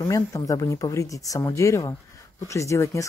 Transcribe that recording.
Инструментом, дабы не повредить само дерево, лучше сделать несколько.